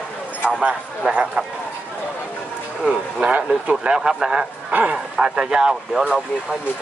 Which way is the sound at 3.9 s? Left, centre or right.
Centre.